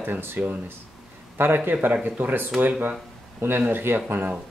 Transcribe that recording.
Tensiones. ¿Para qué? Para que tú resuelvas una energía con la otra.